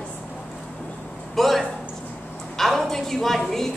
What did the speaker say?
But I don't think he liked me.